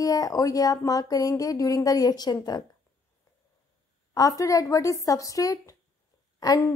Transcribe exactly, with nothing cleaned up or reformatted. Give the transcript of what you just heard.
है और ये आप मार्क करेंगे during the reaction तक। After that, what is substrate and